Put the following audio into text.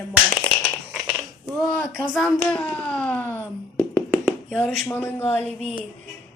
Vaa, kazandım. Yarışmanın galibi.